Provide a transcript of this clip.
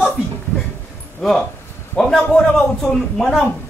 Sofi. Wa. Wamna kuona ba utso mwanangu.